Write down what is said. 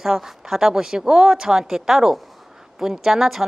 그래서 받아보시고 저한테 따로 문자나 전화.